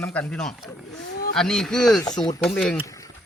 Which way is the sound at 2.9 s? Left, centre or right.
Left.